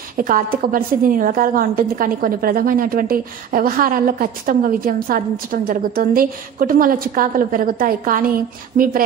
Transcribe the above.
ఇక ఆర్థిక పరిస్థితి నిలకడగా ఉంటుంది. కానీ కొన్ని ప్రధానమైనటువంటి వ్యవహారాల్లో ఖచ్చితంగా విజయం సాధించడం జరుగుతుంది. కుటుంబంలో చికాకులు పెరుగుతాయి. కానీ మీ